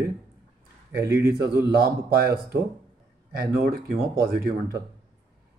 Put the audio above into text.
LEDचा जो लांब पाय असतो, ॲनोड किंवा पॉझिटिव्ह म्हणतात.